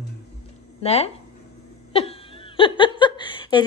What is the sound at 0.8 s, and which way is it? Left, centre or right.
Speech, left.